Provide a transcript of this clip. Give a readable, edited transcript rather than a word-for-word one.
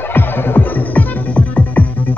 (no speech)